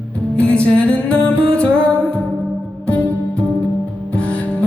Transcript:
이제는 너무도.